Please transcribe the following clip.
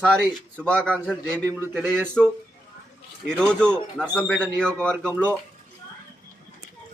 సారి శుభాకాంక్షలు, జైభీములు తెలియజేస్తూ ఈరోజు నర్సంపేట నియోజకవర్గంలో.